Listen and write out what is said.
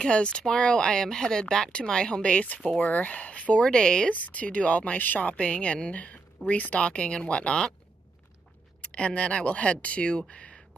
Because tomorrow I am headed back to my home base for 4 days to do all of my shopping and restocking and whatnot. And then I will head to